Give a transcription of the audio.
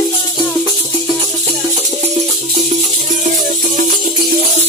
(no speech)